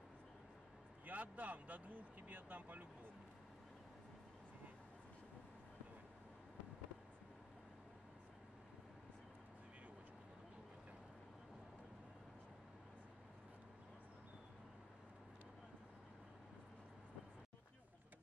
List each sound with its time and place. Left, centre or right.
1.0 s speech: right